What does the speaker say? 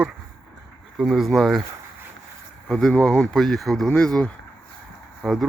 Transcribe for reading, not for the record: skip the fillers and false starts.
Хто не знає, один вагон поїхав донизу, а другий.